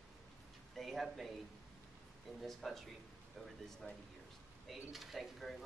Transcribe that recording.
they have made in this country over this 90 years. Ladies, thank you very much.